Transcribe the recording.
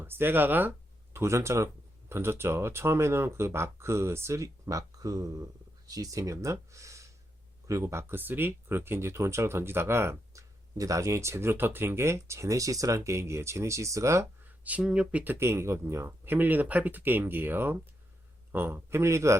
세가가 도전장을 던졌죠. 처음에는 그 마크 3, 마크 시스템이었나? 그리고 마크 3 그렇게 이제 도전장을 던지다가 이제 나중에 제대로 터트린 게 제네시스라는 게임기예요. 제네시스가 16비트 게임기거든요. 패밀리는 8비트 게임기예요. 패밀리도.